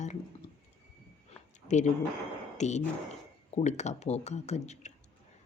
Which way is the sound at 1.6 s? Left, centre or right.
Left.